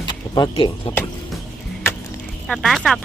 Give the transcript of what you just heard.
ป๊าป๊าเก่งครับ ป๊าป๊าสอบ